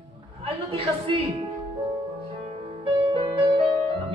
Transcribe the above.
אל נא תכעסי.